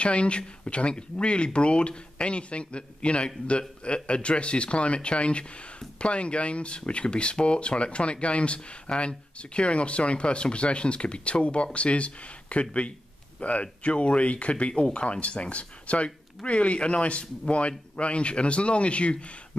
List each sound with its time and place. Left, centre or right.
0.0 s speech: left